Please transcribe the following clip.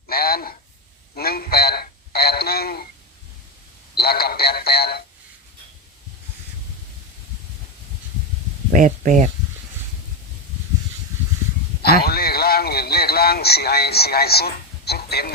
แม่น18 81แล้วก็88 88 เอาเลขล่างนี่เลขล่างสิให้สุดเต็ม